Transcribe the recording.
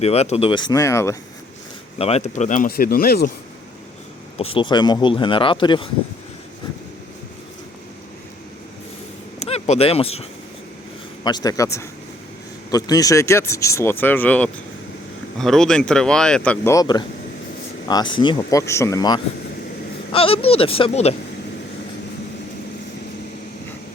Бювету до весни, але давайте пройдемося і донизу. Послухаємо гул генераторів. І подивимось, що. Бачите, яка це. Точніше, яке це число? Це вже от грудень триває так добре, а снігу поки що нема. Але буде, все буде.